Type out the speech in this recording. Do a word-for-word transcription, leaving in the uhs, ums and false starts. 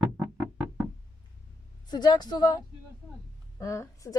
Sıcak su var. Hı, sıcak.